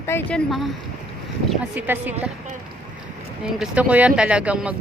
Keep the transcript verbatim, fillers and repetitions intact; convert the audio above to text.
Tayo dyan, mga masita-sita. Ayun, gusto ko yan talagang mag